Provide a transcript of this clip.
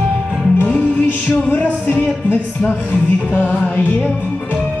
Мы еще в рассветных снах витаем.